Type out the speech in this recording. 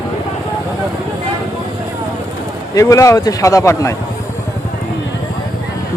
এগুলা হচ্ছে সাদা পাটনাই।